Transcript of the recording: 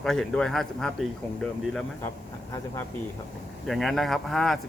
ก็เห็นด้วย 55 ปีคงเดิมดีแล้วไหม ครับ55 ปีครับผม อย่างนั้นนะครับ